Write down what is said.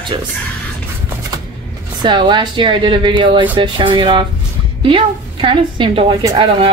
So last year I did a video like this showing it off. And you know, kind of seemed to like it. I don't know.